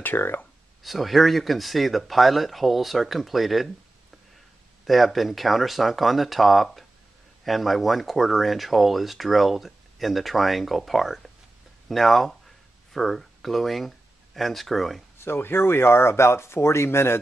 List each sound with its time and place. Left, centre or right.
0.0 s speech: left
0.8 s speech: centre
4.8 s speech: centre
15.1 s speech: left